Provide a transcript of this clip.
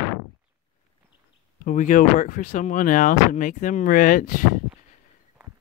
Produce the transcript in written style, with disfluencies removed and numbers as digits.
Or we go work for someone else and make them rich.